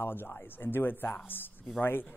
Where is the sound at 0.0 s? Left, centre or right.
Left.